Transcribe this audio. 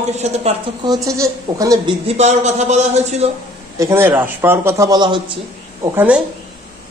সাথে পার্থক্য হচ্ছে যে ওখানে বৃদ্ধি পাওয়ার কথা বলা হয়েছিল, এখানে হ্রাস পাওয়ার কথা বলা হচ্ছে। ওখানে।